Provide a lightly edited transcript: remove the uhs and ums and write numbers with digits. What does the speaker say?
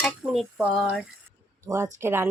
1 minute পর। তো আজকে রান্না।